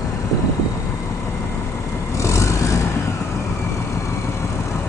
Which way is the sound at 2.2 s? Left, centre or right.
Left.